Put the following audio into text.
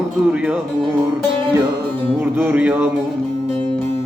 Yağmurdur yağmur, yağmurdur yağmur.